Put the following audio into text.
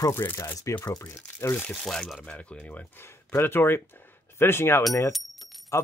Appropriate, guys. Be appropriate. It'll just get flagged automatically anyway. Predatory. Finishing out with Neyith of